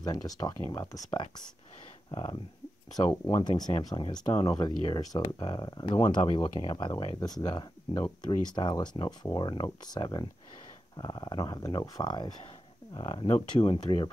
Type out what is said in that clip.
Than just talking about the specs. So one thing Samsung has done over the years, so the ones I'll be looking at, by the way, this is a Note 3 stylus, Note 4, Note 7. I don't have the Note 5. Note 2 and 3 are